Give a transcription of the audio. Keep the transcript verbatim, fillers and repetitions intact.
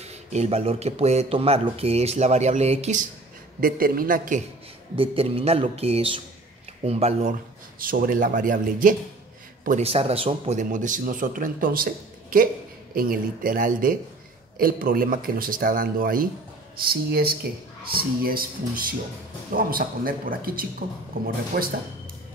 El valor que puede tomar lo que es la variable x determina qué? Determina lo que es un valor sobre la variable y. Por esa razón podemos decir nosotros entonces que en el literal D, el problema que nos está dando ahí, sí es que, sí es función. Lo vamos a poner por aquí, chicos, como respuesta.